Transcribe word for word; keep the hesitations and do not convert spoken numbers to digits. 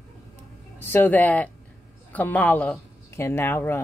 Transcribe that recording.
so that Kamala can now run.